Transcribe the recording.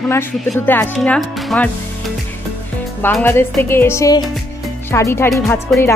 এখন আর শুতে টুতে আসি না। আমার বাংলাদেশ থেকে এসে শাড়ি ঠাড়ি ভাঁজ করে।